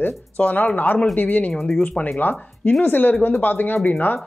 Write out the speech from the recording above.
So அதனால் normal டிவியை நீங்கள் வந்து யூஸ் பண்ணிக்கலாம். இன்னும் சிலருக்கு வந்து பார்த்தீங்க அப்படின்னா